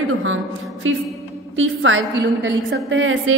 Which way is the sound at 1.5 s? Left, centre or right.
Right.